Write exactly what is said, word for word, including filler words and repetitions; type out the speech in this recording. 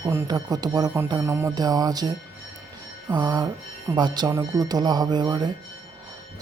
Contact করতে পারো, contact number দেওয়া আছে। আর বাচ্চা অনেকগুলো তোলা হবে এবারে।